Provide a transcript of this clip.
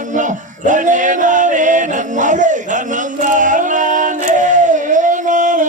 தனே நானே நன்னா தனந்தானே.